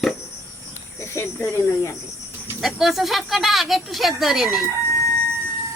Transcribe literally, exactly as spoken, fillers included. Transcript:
সেদ্ধ করে নই আগে। তা কচু শাক কটা আগে একটু সেদ্ধ করে নেই।